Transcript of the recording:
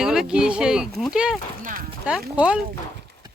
এগুলো কি সেই ঘুঁটে? না। তা খোল।